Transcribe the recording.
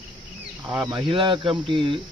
ఆ మహిళా కమిటీ.